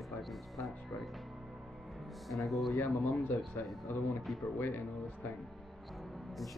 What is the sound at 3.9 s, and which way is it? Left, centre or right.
Speech, left.